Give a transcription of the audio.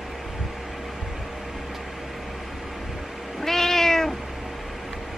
(no speech)